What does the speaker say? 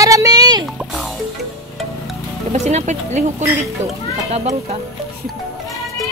Arame! Diba sinapit lihukon dito? Katabang ka.